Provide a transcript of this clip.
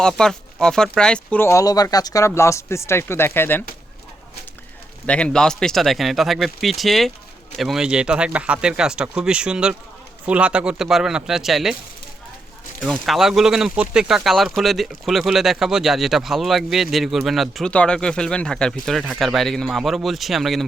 Offer price, পুরো all over কাজ করা। ব্লাউজ পিসটা একটু দেখায় দেন। দেখেন ব্লাউজ পিসটা দেখেন, এটা থাকবে পিঠে এবং এই যে এটা থাকবে হাতের কাজটা, খুবই সুন্দর। ফুল হাতা করতে পারবেন আপনারা চাইলে। এবং কালারগুলো কিন্তু প্রত্যেকটা কালার খুলে খুলে খুলে দেখাবো, যার যেটা ভালো লাগবে দেরি করবেন না, দ্রুত অর্ডার করে ফেলবেন। ঢাকার ভিতরে, ঢাকার বাইরে কিন্তু আবারও বলছি, আমরা কিন্তু।